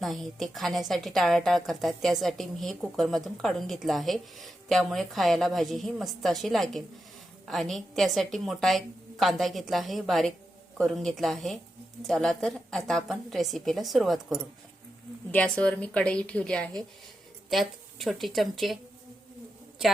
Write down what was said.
नाही, ते खाण्यासाठी टाळाटाळ करतात. त्यासाठी मी हे कुकरमधून काढून घेतलं आहे, त्यामुळे खायला भाजी ही मस्त अशी लागेल. आणि त्यासाठी मोठा एक कांदा घेतला आहे, बारीक करून घेतला आहे. चला तर आता आपण रेसिपीला सुरुवात करू. गॅसवर मी कढई ठेवली आहे, त्यात छोटे चमचे.